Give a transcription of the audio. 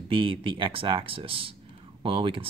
Be the x-axis? Well, we can